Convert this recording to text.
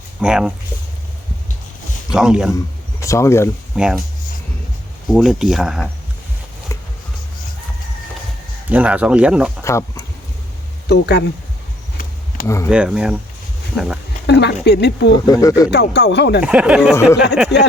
แม่น สองเหรียญ สองเหรียญ แม่น ปู่เลยตี 55 เหรียญ 5 สองเหรียญเนาะ ครับ ตัวกัน เออ แม่น นั่นล่ะ มันมักเปลี่ยนนี่ปู่ เก้าเก้าเฮานั่น หลายเทื่อ